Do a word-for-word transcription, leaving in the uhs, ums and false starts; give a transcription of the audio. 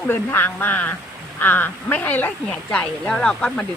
เดินทางมา อ่า ไม่ให้ละเหี่ยใจแล้วเราก็มาดื่ม